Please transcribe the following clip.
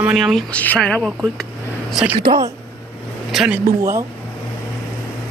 Money on me. Let's try it out real quick. It's like you thought. Turn this boo boo out.